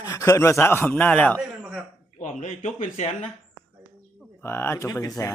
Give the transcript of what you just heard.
เคินว่าสาอ้อมหน้าแล้ว ได้มันบ่ครับ อ้อมเลยจกเป็นแสนนะ ว้าจบเป็นแสน